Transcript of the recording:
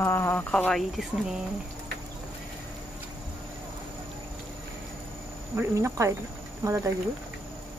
あー、かわいいですね。あれ、みんな帰る？まだ大丈夫？